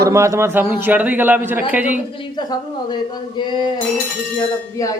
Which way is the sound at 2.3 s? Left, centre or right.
Centre.